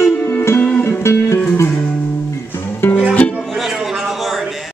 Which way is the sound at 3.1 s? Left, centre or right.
Left.